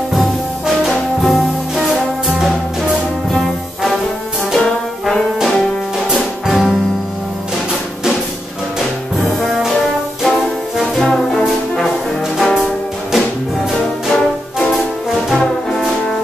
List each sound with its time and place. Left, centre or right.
1.2 s music: centre
6.1 s music: centre
9.4 s brass instrument: centre
10.2 s music: centre
11.1 s music: centre
12.4 s music: centre
14.1 s music: centre
14.8 s music: centre